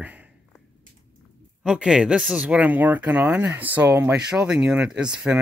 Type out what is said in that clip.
Okay, this is what I'm working on. So my shelving unit is finished.